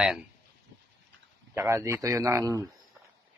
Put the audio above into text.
Ayan. Tsaka dito yun ang